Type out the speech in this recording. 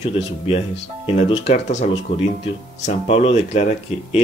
De sus viajes, en las dos cartas a los Corintios, San Pablo declara que